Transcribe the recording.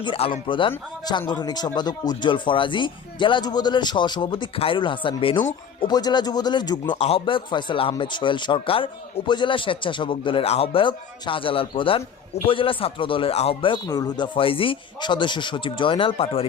আলম প্রধান, সাংগঠনিক সম্পাদক উজ্জ্বল ফরাজি, জেলা যুবদলের সহসভাপতি খায়রুল হাসান বেনু, উপজেলা যুবদলের যুগ্ম আহ্বায়ক ফয়সাল আহমেদ সোহেল সরকার, উপজেলা স্বেচ্ছাসেবক দলের আহ্বায়ক শাহজালাল প্রধান, উপজেলা ছাত্র দলের আহ্বায়ক নুরুল হুদা ফয়েজি, সদস্য সচিব জয়নাল পাটোয়ারি।